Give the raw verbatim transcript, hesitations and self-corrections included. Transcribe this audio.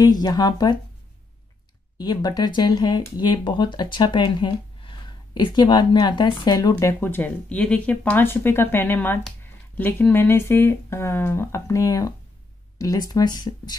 यहाँ पर ये बटर जेल है, ये बहुत अच्छा पेन है। इसके बाद में आता है सेलो डेको जेल। ये देखिए पाँच रुपए का पेन है मात्र, लेकिन मैंने इसे अपने लिस्ट में।